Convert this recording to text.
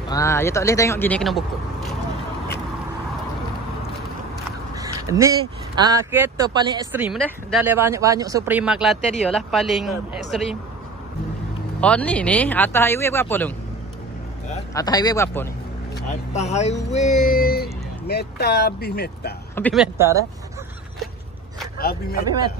Ha, dia tak boleh tengok gini, kena buka. Ni kereta paling ekstrim deh. Dalam banyak-banyak Suprima Kelantan dia lah paling ekstrim. Oh ni atas highway berapa long? Ha? Atas highway berapa ni? Atas highway meta habis meta. Habis meta dah. Habis meta. Habis meta.